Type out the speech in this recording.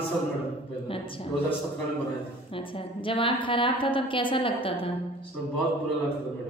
Madam. अच्छा। 2017 में बनाया था। अच्छा, जब आँख खराब था तब कैसा लगता था? सर बहुत बुरा लगता था मैडम।